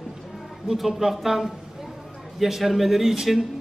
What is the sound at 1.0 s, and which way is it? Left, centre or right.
Speech, right.